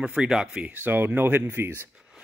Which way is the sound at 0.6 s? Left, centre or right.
Right.